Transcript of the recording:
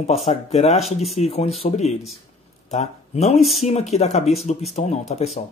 Passar graxa de silicone sobre eles, tá? Não em cima aqui da cabeça do pistão não, tá, pessoal?